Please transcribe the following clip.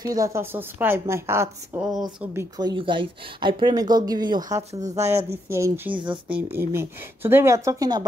You that have subscribed, my heart's oh so big for you guys. I pray may God give you your heart's desire this year in Jesus' name. Amen. Today we are talking about